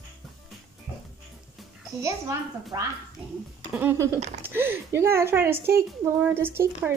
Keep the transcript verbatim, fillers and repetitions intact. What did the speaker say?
She just wants the frosting. You gotta try this cake, Laura. This cake part.